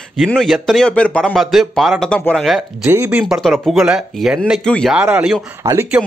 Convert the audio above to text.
இன்னும் எத்தனையோ பேர் படம் பார்த்து பாராட்டத்தான் போகிறாங்க. ஜெய் பீம் படத்தோட புகழை என்னைக்கும் யாராலையும் அழிக்க.